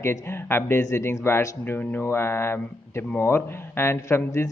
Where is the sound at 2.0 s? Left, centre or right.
Left.